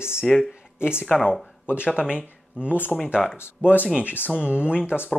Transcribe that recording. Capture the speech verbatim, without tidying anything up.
Esse canal. Vou deixar também nos comentários. Bom, é o seguinte, são muitas